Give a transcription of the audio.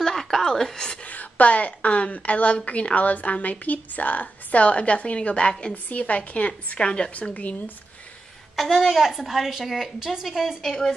Black olives. But I love green olives on my pizza. So I'm definitely going to go back and see if I can't scrounge up some greens. And then I got some powdered sugar just because it was